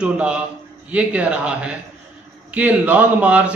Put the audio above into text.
टोला ये कह रहा है कि लॉन्ग मार्च।